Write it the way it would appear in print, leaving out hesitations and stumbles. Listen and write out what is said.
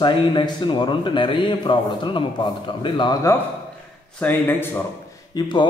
Sin xன்னு வரும்ன்ட்டு நிறைய ப்ராப்ளத்தில் நம்ம பார்த்துட்டோம். அப்படியே log of sin x வரும். இப்போ.